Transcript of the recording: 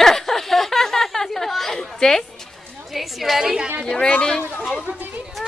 Jace? Jace, you ready? You ready?